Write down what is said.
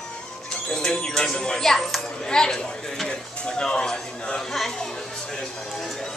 I was thinking you came in like Yes, ready. No, I do not. Hi.